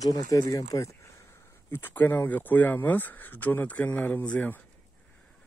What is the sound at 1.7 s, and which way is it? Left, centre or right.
Speech, left.